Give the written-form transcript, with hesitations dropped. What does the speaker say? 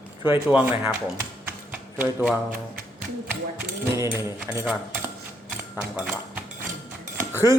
ช่วยตวงหน่อยครับผม ช่วยตวง ครึ่งขวดเลย นี่นี่นี่อันนี้ก่อนตำก่อนวะครึ่ง